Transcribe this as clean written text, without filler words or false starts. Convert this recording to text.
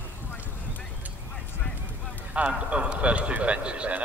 And over the first two fences then.